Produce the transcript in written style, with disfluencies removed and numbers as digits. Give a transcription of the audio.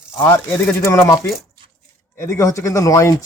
আর এদিকে যদি আমরা মাপি, এদিকে হচ্ছে কিন্তু 9 ইঞ্চি।